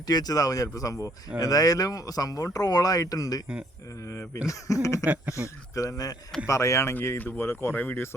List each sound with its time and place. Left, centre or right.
0.1 s speech: left
1.4 s speech: left
4.1 s speech: left
5.0 s speech: right
5.7 s speech: left
6.5 s speech: left
7.2 s speech: left